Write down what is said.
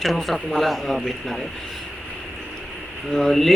नुसार तुम्हाला भेटणार आहे.